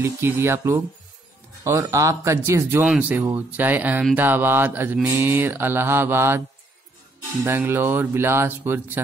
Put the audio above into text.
Click कीजिए आप लोग। और आपका जिस जोन से हो, चाहे अहमदाबाद, अजमेर, इलाहाबाद, बेंगलोर, बिलासपुर,